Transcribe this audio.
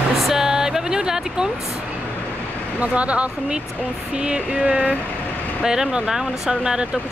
Dus ik ben benieuwd laat hij komt. Want we hadden al gemiet om 4 uur bij Rembrandtlaan, want dan zouden we naar de Toko.